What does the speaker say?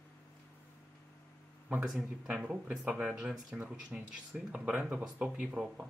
Магазин VIPTime.ru представляет женские наручные часы от бренда Восток Европа.